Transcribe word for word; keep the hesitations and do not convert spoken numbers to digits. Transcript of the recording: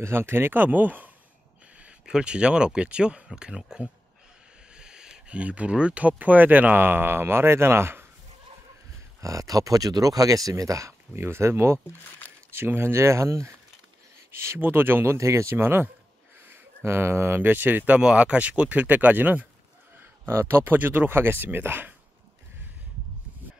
이 상태니까 뭐 별 지장은 없겠죠. 이렇게 놓고 이불을 덮어야 되나 말아야 되나, 아, 덮어주도록 하겠습니다. 요새 뭐 지금 현재 한 십오 도 정도는 되겠지만은, 어, 며칠 있다 뭐 아카시 꽃 필 때까지는, 어, 덮어주도록 하겠습니다.